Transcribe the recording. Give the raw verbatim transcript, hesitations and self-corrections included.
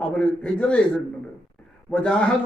അവർ ഹിജ്റ ചെയ്തിട്ടുണ്ട്. വജാഹദു.